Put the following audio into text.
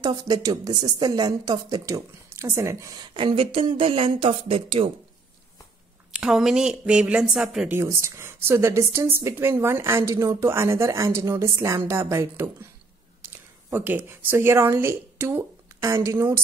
Of the tube, this is the length of the tube, isn't it? And within the length of the tube, how many wavelengths are produced? So the distance between one antinode to another antinode is lambda by 2. Okay, so here only two antinodes